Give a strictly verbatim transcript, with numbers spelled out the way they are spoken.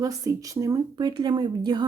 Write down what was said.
Класичними петлями вдягаю.